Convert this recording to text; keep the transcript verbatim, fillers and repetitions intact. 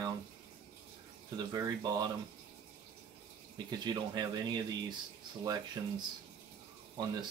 To the very bottom, because you don't have any of these selections on this.